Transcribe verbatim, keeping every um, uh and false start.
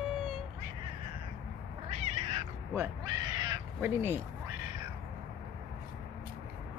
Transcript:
What? What do you need?